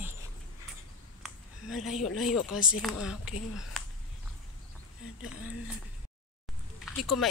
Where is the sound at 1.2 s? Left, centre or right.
Centre.